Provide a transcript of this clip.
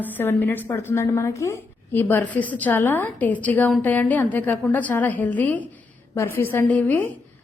7 minutes పడుతుందండి మనకి. ఈ బర్ఫీస్ చాలా టేస్టీగా ఉంటాయండి. అంతేకాకుండా చాలా హెల్దీ బర్ఫీస్ అండి ఇవి.